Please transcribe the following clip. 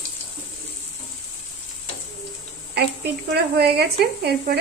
এক পিঠ করে হয়ে গেছে। এরপরে।